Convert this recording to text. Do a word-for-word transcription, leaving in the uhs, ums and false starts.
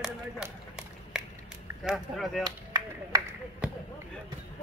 자, 들어가세요.